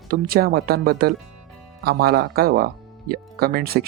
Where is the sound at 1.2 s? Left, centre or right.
Right.